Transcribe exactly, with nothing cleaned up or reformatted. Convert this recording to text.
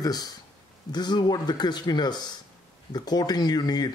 This, this is what the crispiness, the coating you need.